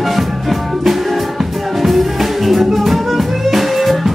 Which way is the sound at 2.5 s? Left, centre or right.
Centre.